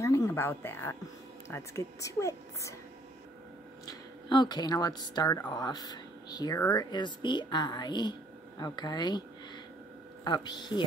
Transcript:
Learning about that. Let's get to it. Okay, now let's start off. Here is the eye, okay? Up here.